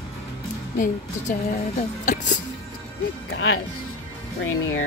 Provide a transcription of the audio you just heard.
Ninja Turtles. Gosh, Rainier.